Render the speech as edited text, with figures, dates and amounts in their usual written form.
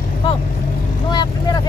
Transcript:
Bom, não é a primeira vez.